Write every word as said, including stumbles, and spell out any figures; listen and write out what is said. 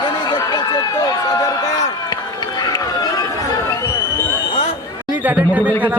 Motor বাইকের।